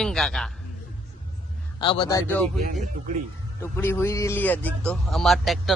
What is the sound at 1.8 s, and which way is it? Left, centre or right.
Speech, centre.